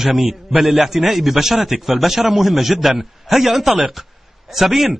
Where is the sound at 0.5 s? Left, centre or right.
Right.